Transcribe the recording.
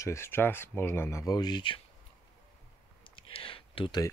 Jest czas, można nawozić. Tutaj